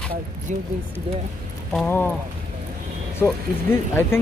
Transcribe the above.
Buildings there. Oh, so is this? I think.